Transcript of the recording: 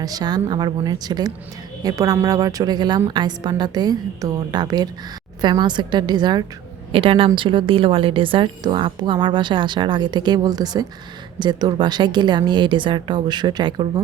শান আমার বোনের ছেলে। এরপর আমরা আবার চলে গেলাম আইস পান্ডাতে। তো ডাবের ফেমাস একটা ডেজার্ট, এটার নাম ছিল দিলওয়ালে ডেজার্ট। তো আপু আমার বাসায় আসার আগে থেকেই বলতেছে যে তোর বাসায় গেলে আমি এই ডেজার্টটা অবশ্যই ট্রাই করব।